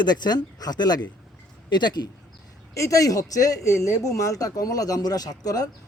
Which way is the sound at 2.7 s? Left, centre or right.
Left.